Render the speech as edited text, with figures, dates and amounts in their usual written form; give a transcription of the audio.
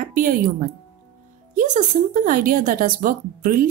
Happier human. Here's a simple idea that has worked brilliantly.